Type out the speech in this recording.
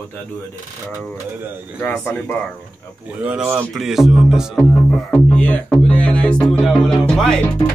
Out the door there. Gone from the bar. You run one place round there, so. Yeah, we there in the studio, we have vibe.